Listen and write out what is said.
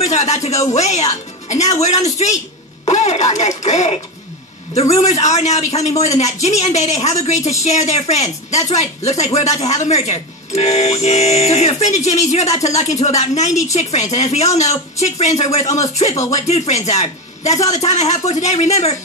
Are about to go way up. And now word on the street. Word on the street. The rumors are now becoming more than that. Jimmy and BeyBey have agreed to share their friends. That's right. Looks like we're about to have a merger. So if you're a friend of Jimmy's, you're about to luck into about 90 chick friends. And as we all know, chick friends are worth almost triple what dude friends are. That's all the time I have for today. Remember,